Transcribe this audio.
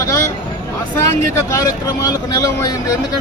అసాంఘిక కార్యక్రమాలకు నిలవమైంది. ఎందుకంటే